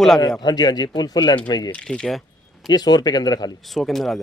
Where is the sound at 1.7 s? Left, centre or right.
Centre.